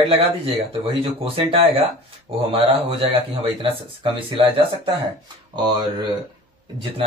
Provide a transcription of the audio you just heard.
लगा दीजिएगा तो वही जो कोसेंट आएगा वो हमारा हो जाएगा कि हाँ भाई इतना कमीज सिलाया जा सकता है, और जितना।